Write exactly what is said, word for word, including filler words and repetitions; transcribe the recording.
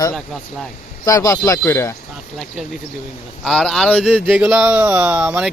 লাখ পাঁচ লাখ। চার পাঁচ লাখ করে। পাঁচ লাখ টাকার নিচে দেবেন না। আর আর ওই যে যেগুলা আহ, মানে।